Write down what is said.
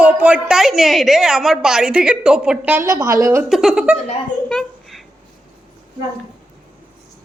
টোপরটাই নেই রে, আমার বাড়ি থেকে টোপরটা আনলে ভালো হতো।